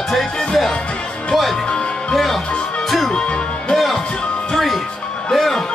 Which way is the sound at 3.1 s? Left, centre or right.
Left.